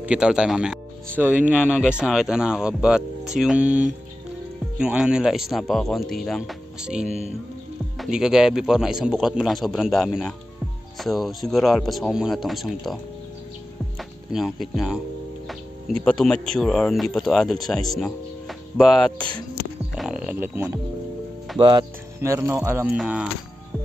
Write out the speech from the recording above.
Kita ulit tayo mamaya. So yun nga no guys, nakakita na ako. But yung ano nila is napaka-konti lang. As in, hindi kagaya before na isang buklat mo lang sobrang dami na. So siguro alpas ako muna tong isang to. Ito niya, ang cute niya. Hindi pa to mature or hindi pa to adult size, no. But, kaya nalalaglag muna. But meron ako alam na.